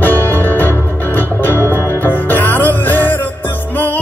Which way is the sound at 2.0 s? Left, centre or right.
Left.